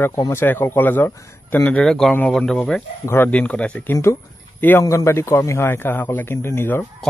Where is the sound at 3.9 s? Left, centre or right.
Left.